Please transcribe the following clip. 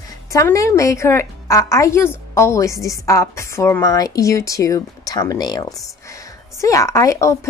Thumbnail Maker, I use always this app for my YouTube thumbnails. So yeah, I open.